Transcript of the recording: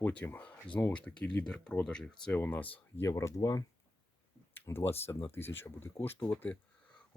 Потім, знову ж таки, лідер продажів — це у нас Євро 2. 21 тисяча буде коштувати.